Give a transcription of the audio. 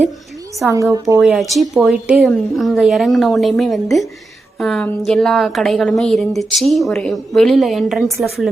So அங்கே போயாச்சு. போயிட்டு அங்கே இறங்குன உடனேயுமே வந்து எல்லா கடைகளுமே இருந்துச்சு. ஒரு வெளியில் என்ட்ரன்ஸில் ஃபுல்லுமே.